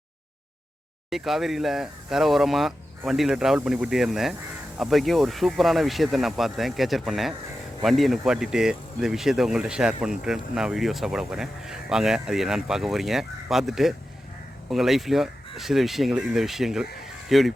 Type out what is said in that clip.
காவேரியில் கரை ஓரமாக வண்டியில் ட்ராவல் பண்ணி போயிட்டே இருந்தேன். அப்போக்கி ஒரு சூப்பரான விஷயத்தை நான் பார்த்தேன், கேப்சர் பண்ணேன். வண்டியை நிப்பாட்டிட்டு இந்த விஷயத்தை உங்கள்கிட்ட ஷேர் பண்ணிட்டு நான் வீடியோஸாக போட போகிறேன். வாங்க, அது என்னென்னு பார்க்க போகிறீங்க. பார்த்துட்டு உங்கள் லைஃப்லேயும் சில விஷயங்கள், இந்த விஷயங்கள் கேள்வி.